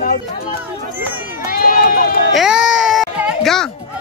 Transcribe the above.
Hey! Gan.